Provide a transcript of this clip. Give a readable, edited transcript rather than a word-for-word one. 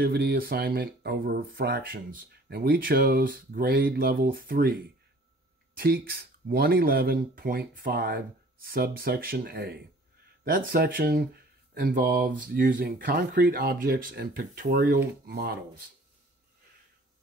Activity assignment over fractions, and we chose grade level 3, TEKS 111.5, subsection A. That section involves using concrete objects and pictorial models.